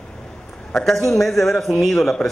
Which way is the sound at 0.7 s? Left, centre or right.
Centre.